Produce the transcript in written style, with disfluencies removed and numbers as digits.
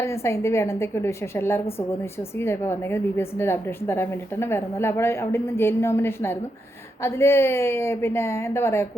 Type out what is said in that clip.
ഞാൻ സൈന്ധവിയാണ്. എന്തൊക്കെയുണ്ട് വിശേഷം? എല്ലാവർക്കും സുഖമെന്ന് വിശ്വസിക്കും. ചിലപ്പോൾ വന്നേക്കുന്നത് BBSന്റെ ഒരു അപ്ഡേഷൻ തരാൻ വേണ്ടിയിട്ടാണ്. വേറെ ഒന്നുമില്ല. അവിടെ നിന്ന് ജയിൽ നോമിനേഷൻ ആയിരുന്നു. അതിൽ പിന്നെ എന്താ പറയുക,